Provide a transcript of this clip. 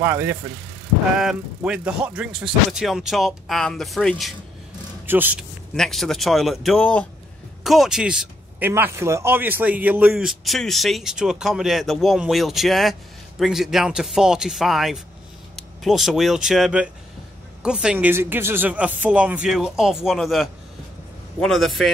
Slightly different. With the hot drinks facility on top and the fridge just next to the toilet door. Coach is immaculate. Obviously you lose two seats to accommodate the one wheelchair, brings it down to 45 plus a wheelchair, but good thing is it gives us a full-on view of one of the